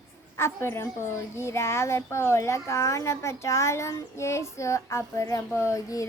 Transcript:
அப்புறம் போகிறவர் போல காணப்பட்டாலும் இயேசு அப்புறம் போகிற.